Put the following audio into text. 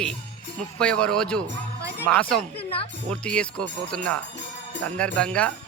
30వ రోజు మాసం పూర్తి చేసుకోబోతున్న సందర్భంగా.